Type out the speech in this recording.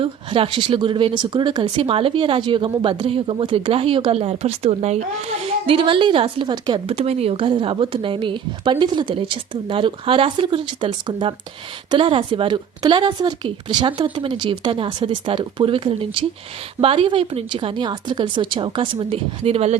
రాక్షసుల గురుడైన శుక్రుడు కలిసి మాలవీయ రాజయోగము, భద్రయోగము, త్రిగ్రాహ యోగాలను ఏర్పరుస్తూ ఉన్నాయి. దీనివల్ల ఈ రాశుల వారికి అద్భుతమైన యోగాలు రాబోతున్నాయని పండితులు తెలియజేస్తున్నారు. ఆ రాశుల గురించి తెలుసుకుందాం. తులారాశి వారు. తులారాశి వారికి ప్రశాంతవంతమైన జీవితాన్ని ఆస్వాదిస్తారు. పూర్వీకుల నుంచి, భార్య వైపు నుంచి కానీ ఆస్తులు కలిసి వచ్చే అవకాశం ఉంది. దీనివల్ల